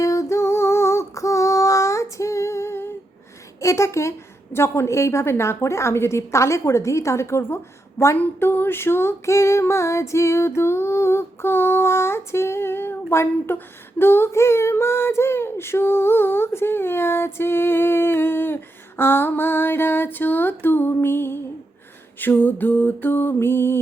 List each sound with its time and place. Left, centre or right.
0.0 s female singing: left
3.6 s a woman's voice: left
14.0 s child singing: left